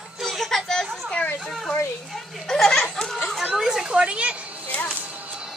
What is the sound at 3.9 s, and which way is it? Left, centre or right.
Speech, right.